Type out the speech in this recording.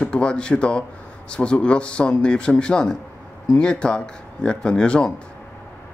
Przeprowadzi się to w sposób rozsądny i przemyślany. Nie tak, jak planuje rząd.